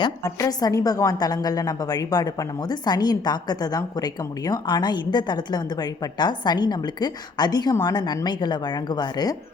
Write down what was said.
மற்ற சனி பகவான் தலங்களில் நம்ம வழிபாடு பண்ணும்போது சனியின் தாக்கத்தை தான் குறைக்க முடியும். ஆனால் இந்த தலத்தில் வந்து வழிபட்டால் சனி நம்மளுக்கு அதிகமான நன்மைகளை வழங்குவார்.